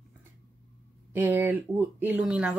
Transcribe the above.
El iluminador.